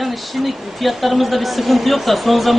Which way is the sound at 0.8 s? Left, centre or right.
Centre.